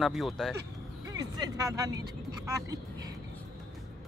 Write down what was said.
भी होता है। इससे ज्यादा नहीं झुक पा रही।